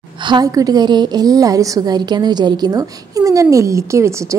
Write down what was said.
Hi കൂട്ടുകാരെ, എല്ലാവരും സുഖമായിരിക്കാമെന്ന് വിചാരിക്കുന്നു. ഇന്ന് ഞാൻ നെല്ലിക്ക വെച്ചിട്ട്